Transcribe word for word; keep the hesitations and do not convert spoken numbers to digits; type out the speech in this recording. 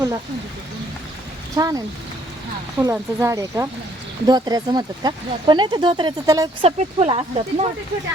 फुलं छान आहे. फुलांचं झाड आहे का? धोत्र्याचं म्हणतात का? पण नाही, ते धोत्र्याचं त्याला सफेद फुलं असतात ना. छोटे छोटे.